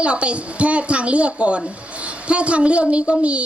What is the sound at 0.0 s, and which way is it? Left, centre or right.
A woman's voice, right.